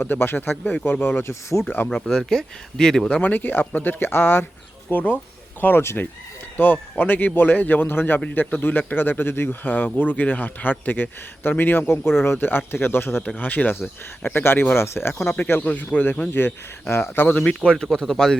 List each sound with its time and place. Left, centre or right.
0.0 s speech: left
1.9 s speech: centre
3.2 s speech: left
13.2 s speech: left
16.9 s speech: left
17.3 s speech: centre